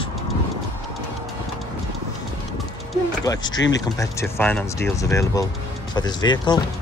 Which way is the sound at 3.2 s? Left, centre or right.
Centre.